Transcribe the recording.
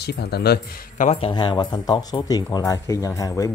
Ship hàng tận nơi. Các bác nhận hàng và thanh toán số tiền còn lại khi nhận hàng với.